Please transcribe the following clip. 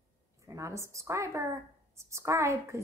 If you're not a subscriber, subscribe, because